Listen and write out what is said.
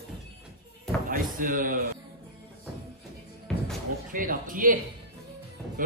Nice. 오케이, 나 뒤에.